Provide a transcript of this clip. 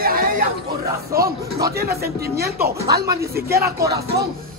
A ella con razón, no tiene sentimiento, alma, ni siquiera corazón.